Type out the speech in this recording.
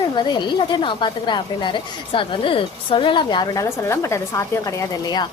வந்து எல்லாத்தையும் நான் பாத்துக்கிறேன் அப்படின்னாரு. ஸோ அது வந்து சொல்லலாம், யார் வேணாலும் சொல்லலாம், பட் அது சாத்தியம் கிடையாது இல்லையா?